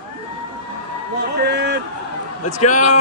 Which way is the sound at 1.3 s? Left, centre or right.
Right.